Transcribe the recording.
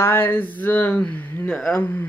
Guys,